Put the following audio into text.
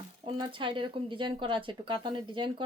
ওনার side এরকম design করা আছে, একটু কাতানের ডিজাইন করা।